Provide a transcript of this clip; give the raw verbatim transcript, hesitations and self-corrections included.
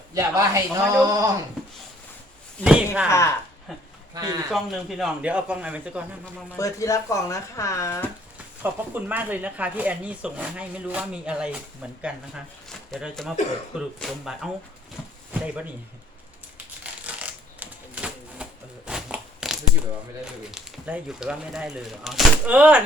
อย่าว่าให้น้อง นี่ค่ะ อีกกล้องหนึ่งพี่น้อง เดี๋ยวเอากล้องไหนไปสักก่อนนะมามามา เปิดทีละกล่องนะคะ ขอบพระคุณมากเลยนะคะที่แอนนี่ส่งมาให้ไม่รู้ว่ามีอะไรเหมือนกันนะคะ เดี๋ยวเราจะมาเปิดกรุสมบัติเอ้าได้ปะนี่เออ ไม่อยู่แบบว่าไม่ได้เลย ได้อยู่แต่ว่าไม่ได้เลยเหรอเอาเออ